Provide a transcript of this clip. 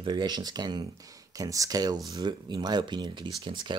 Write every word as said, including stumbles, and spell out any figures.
Variations can, can scale, in my opinion at least, can scale.